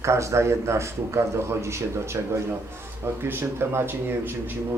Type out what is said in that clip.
Każda jedna sztuka dochodzi się do czegoś. No w pierwszym temacie, nie wiem, czym ci mówię.